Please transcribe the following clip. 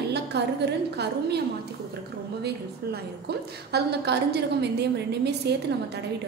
நல்லா கருகருன்னு கருமையாக மாற்றி கொடுக்குறதுக்கு ரொம்பவே ஹெல்ப்ஃபுல்லாக இருக்கும். அது இந்த கருஞ்சீரகம் வெந்தயம் ரெண்டுமே சேர்த்து நம்ம தடவிட்டு.